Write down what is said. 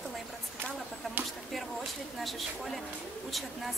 И процветала, потому что в первую очередь в нашей школе учат нас.